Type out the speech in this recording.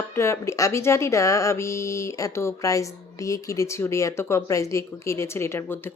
মানে আমি জানি না আমি এত প্রাইস দিয়ে কিনেছি, উনি এত কম প্রাইস দিয়ে কিনেছেন, এটার মধ্যে।